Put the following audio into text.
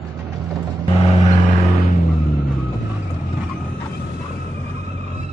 (no speech)